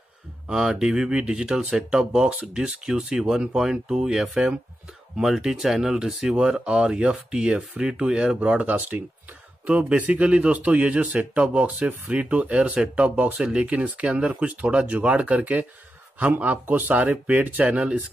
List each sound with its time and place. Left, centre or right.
0.5 s speech: centre